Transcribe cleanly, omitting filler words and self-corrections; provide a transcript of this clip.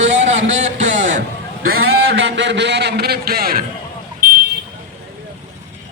BR Ambedkar. Johar doctor BR Ambedkar.